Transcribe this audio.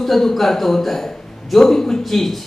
दुख का अर्थ होता है जो भी कुछ चीज।